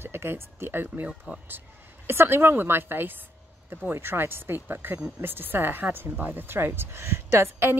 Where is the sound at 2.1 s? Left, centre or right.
Right.